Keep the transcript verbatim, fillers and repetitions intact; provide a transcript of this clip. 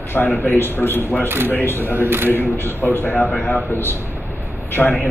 China-based versus Western-based. Another division, which is close to half and half, is China.